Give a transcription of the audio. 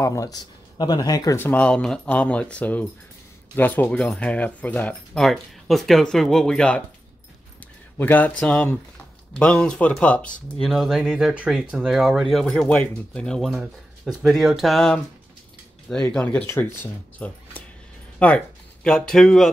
Omelets. I've been hankering some omelets, so that's what we're going to have for that. All right, let's go through what we got. We got some bones for the pups. You know, they need their treats, and they're already over here waiting. They know when it's video time, they're going to get a treat soon. So, all right, got two of